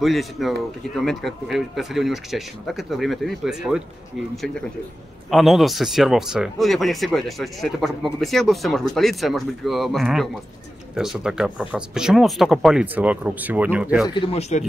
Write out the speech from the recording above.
Были действительно какие-то моменты, когда происходило немножко чаще. Но так это время от времени происходит, и ничего не закончилось. А нодовцы, сербовцы? Ну, я по них все говорят, что это могут быть сербовцы, может быть полиция, может быть мост. То есть вот такая провокация. Почему вот столько полиции вокруг сегодня? Ну, вот я все-таки думаю, что это